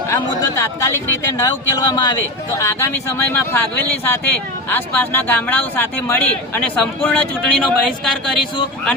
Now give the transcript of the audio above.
આ મુદ્દો તાત્કાલિક રીતે ન ઉકેલવામાં આવે તો આગામી સમયમાં ફાગવેલની સાથે આસપાસના ગામડાઓ સાથે મળી અને સંપૂર્ણ ચૂંટણીનો બહિષ્કાર કરીશું. અને